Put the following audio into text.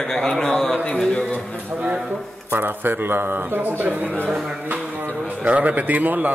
Para hacerla. Y ahora repetimos la.